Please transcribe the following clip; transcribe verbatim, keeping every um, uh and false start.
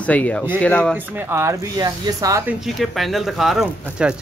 सही है। उसके अलावा इसमें आर भी है। ये सात इंची के पैनल दिखा रहा हूँ। अच्छा।